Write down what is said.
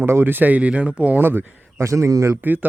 നമ്മുടെ ഒരു ശൈലിയിലാണ് പോണത്. പക്ഷെ നിങ്ങൾക്ക്.